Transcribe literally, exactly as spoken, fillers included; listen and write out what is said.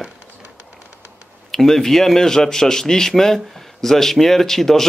My wiemy, że przeszliśmy ze śmierci do życia.